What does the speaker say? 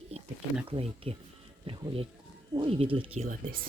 І такі наклейки приходять. Ой, відлетіла десь.